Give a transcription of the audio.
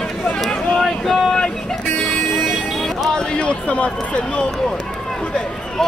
All the youths them have to say no more. Today.